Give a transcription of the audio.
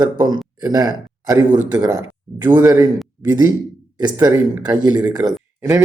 சந்தர்ப்பம் என அறிவுறுத்துகிறார். யூதரின் விதி எஸ்தரின் கையில் இருக்கிறது. எனவே